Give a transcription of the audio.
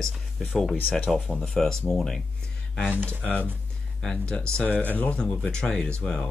Before we set off on the first morning, and a lot of them were betrayed as well.